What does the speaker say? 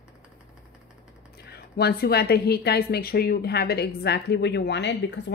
Once you add the heat, guys, make sure you have it exactly where you want it, because